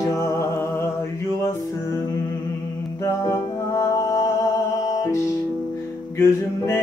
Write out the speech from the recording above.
Yuvasında aşk, gözümde.